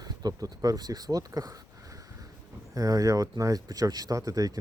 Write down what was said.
Тобто тепер у всіх сводках я от навіть почав читати деякі.